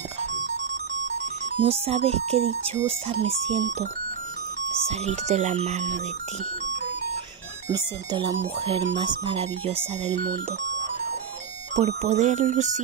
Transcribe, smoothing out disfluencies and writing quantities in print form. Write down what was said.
No sabes qué dichosa me siento salir de la mano de ti. Me siento la mujer más maravillosa del mundo por poder lucir.